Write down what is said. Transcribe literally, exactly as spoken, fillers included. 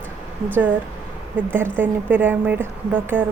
जर विद्यार्थ्यांनी पिरॅमिड डोक्यावर.